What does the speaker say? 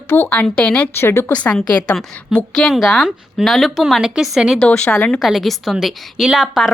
నలుపు అంటేనే చెడుకు సంకేతం. ముఖ్యంగా నలుపు మనకి శని దోషాలను కలిగిస్తుంది. ఇలా.